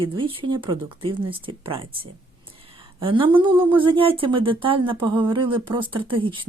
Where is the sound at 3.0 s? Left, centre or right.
Centre.